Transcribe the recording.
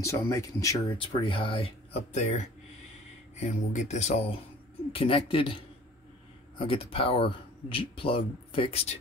So I'm making sure it's pretty high up there, and we'll get this all connected. I'll get the power plug fixed.